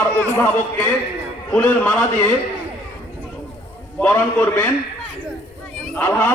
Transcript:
অভিভাবককে ফুলের মালা দিয়ে বরণ করবেন আলহাজ।